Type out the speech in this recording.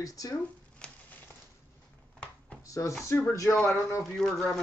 2. So Super Joe, I don't know if you were grabbing.